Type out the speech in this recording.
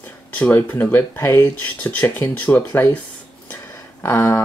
to open a web page, to check into a place.